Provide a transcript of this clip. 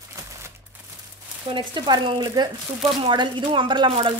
So next பாருங்கள், உங்களுக்கு super model. இதுவும் அம்பர்லா மாடல்.